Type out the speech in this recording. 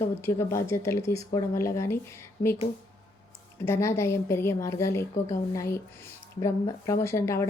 ఉద్యోగ బాధ్యతలు తీసుకోవడం వల్ల కానీ మీకు ధనాదాయం పెరిగే మార్గాలు ఎక్కువగా ఉన్నాయి. ప్రమోషన్ రావడం.